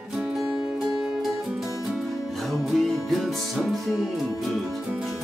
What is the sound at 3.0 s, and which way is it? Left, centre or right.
Music, centre.